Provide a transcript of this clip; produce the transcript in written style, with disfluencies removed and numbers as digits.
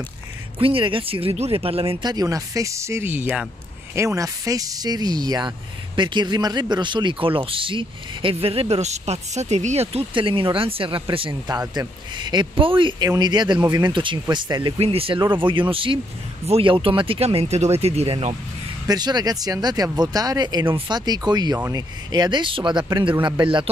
Quindi ragazzi, ridurre i parlamentari è una fesseria, è una fesseria, perché rimarrebbero solo i colossi e verrebbero spazzate via tutte le minoranze rappresentate. E poi è un'idea del Movimento 5 Stelle, quindi se loro vogliono sì, voi automaticamente dovete dire no. Perciò ragazzi, andate a votare e non fate i coglioni. E adesso vado a prendere una bella